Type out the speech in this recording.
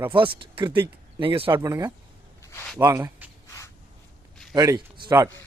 First Hrithik, நீங்கள் start பண்ணுங்க. வாங்க, ரெடி, ஸ்டார்ட்.